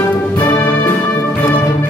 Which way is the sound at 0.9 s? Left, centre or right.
Left.